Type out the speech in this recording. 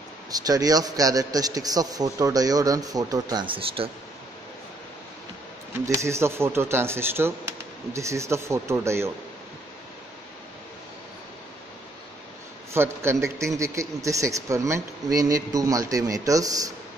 Study of characteristics of photodiode and phototransistor. This is the phototransistor, this is the photodiode. For conducting this experiment, we need two multimeters.